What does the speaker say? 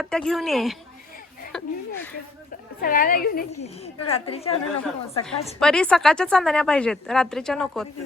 त्या घेऊन ये. सगळ्यांना घेऊन ये की. रात्रीच्या नको, सकाळच्या. परी, सकाळच्या चांदण्या पाहिजेत, रात्रीच्या नकोत.